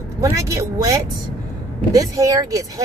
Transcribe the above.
When I get wet, this hair gets